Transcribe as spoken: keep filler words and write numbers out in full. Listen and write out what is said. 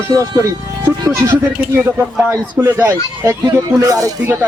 বসবাস করি। ছোট্ট শিশুদেরকে নিয়ে যখন মা স্কুলে যায়, একদিকে কুলে আরেকদিকে তার।